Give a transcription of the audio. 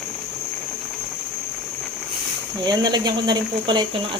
Ayan, nalagyan ko na rin po pala ito ng